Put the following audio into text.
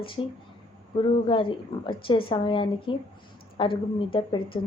గురువుగారి వచ్చే సమయానికి అరుగు మీద పెడుతుంది.